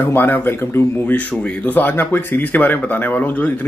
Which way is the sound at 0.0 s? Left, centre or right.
Left.